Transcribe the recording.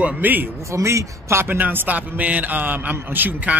For me, popping non-stopping, man. I'm shooting content.